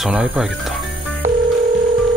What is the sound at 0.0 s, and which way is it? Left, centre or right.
Speech, centre.